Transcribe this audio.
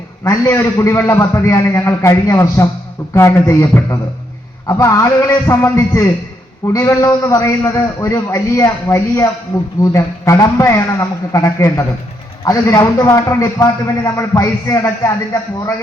നല്ലൊരു കുടിവെള്ള പദ്ധതിയാണ് ഞങ്ങൾ കഴിഞ്ഞ വർഷം ഉദ്ഘാടനം ചെയ്യപ്പെട്ടത്. അപ്പൊ ആളുകളെ സംബന്ധിച്ച് കുടിവെള്ളം എന്ന് പറയുന്നത് ഒരു വലിയ വലിയ കടമ്പയാണ് നമുക്ക് കടക്കേണ്ടത്. അത് ground water department നമ്മൾ പൈസ അടച്ച് അതിന്റെ പുറകെ.